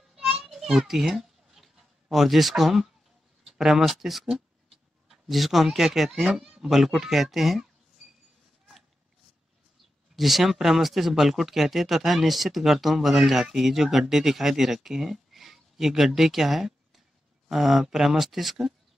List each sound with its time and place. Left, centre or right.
0.1 s a sound: centre
3.4 s speech: centre
6.7 s speech: centre
10.1 s speech: centre